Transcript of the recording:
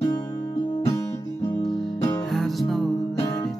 I just know that it's.